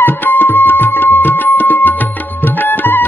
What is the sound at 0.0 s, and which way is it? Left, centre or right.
Music, left.